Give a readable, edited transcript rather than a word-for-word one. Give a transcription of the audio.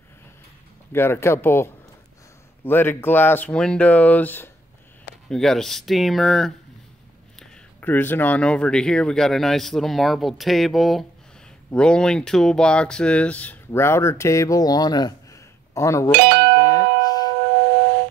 Got a couple leaded glass windows. We got a steamer. Cruising on over to here, we got a nice little marble table, rolling toolboxes, router table on a rolling bench.